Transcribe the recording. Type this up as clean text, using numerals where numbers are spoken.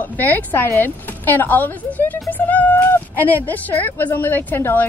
Very excited. And all of this is 50% off. And then this shirt was only like $10.